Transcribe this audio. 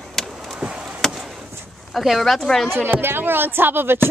Okay, we're about to run into another. Now we're on top of a tree.